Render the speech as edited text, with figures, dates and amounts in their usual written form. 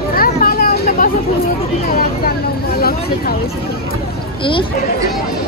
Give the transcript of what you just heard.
ए।